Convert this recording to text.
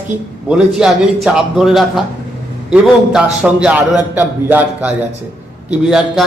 কি বলেছি আগেই, চাপ ধরে রাখা, এবং তার সঙ্গে আরও একটা বিরাট কাজ আছে। কি বিরাট কাজ?